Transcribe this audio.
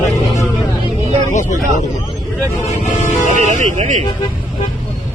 Ravi Ravi Ravi.